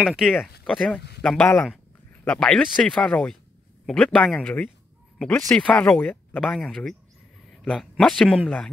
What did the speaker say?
Đằng kia kìa, có thể làm 3 lần là 7 lít xi pha rồi, 1 lít 3.500, 1 lít xi pha rồi á là 3.500, là maximum là.